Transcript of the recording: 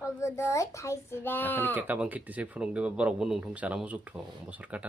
Obo doi thaisre. Akhani cake abang khe tisai phunuk diba borok bo nungthung chana muchuk thung bosor kata.